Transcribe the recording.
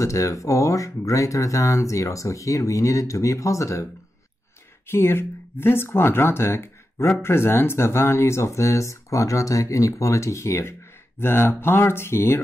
Positive or greater than 0. So here we need it to be positive. Here, this quadratic represents the values of this quadratic inequality here. The parts here.